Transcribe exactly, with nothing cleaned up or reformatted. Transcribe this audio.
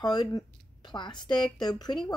Hard plastic. They're pretty well.